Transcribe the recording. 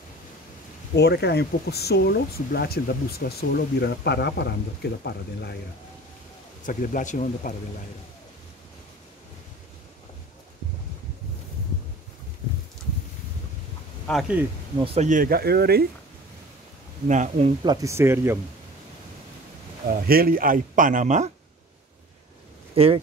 Ora ku e haña un poko solo, su blachinan ta buska solo bira para parando, keda para den laira. Esaki ta e blachinan ta para den laira. Aki nos ta yega eri na un Platycerium Heliae Panama. E.